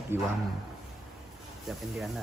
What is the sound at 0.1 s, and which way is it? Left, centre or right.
Speech, centre.